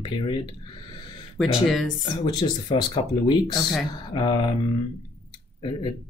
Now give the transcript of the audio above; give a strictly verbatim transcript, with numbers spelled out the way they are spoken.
Period. Which uh, is? Which is the first couple of weeks. Okay. Um, it, it